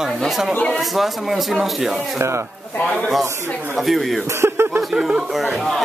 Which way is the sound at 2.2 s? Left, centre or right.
Right.